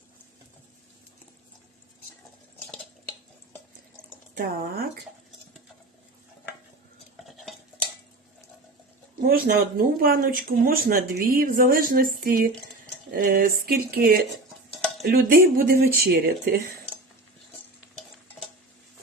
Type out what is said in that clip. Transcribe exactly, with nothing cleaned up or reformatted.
Так. Можна одну баночку, можна дві, в залежності, скільки людей буде вечеряти.